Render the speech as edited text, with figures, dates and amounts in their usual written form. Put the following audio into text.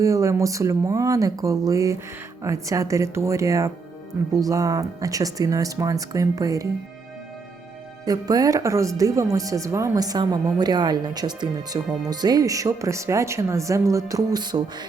Мусульмани, коли ця територія була частиною Османської імперії. Тепер роздивимося з вами саме меморіальну частину цього музею, що присвячена землетрусу.